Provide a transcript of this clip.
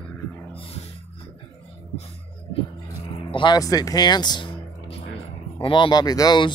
Ohio State pants. My mom bought me those.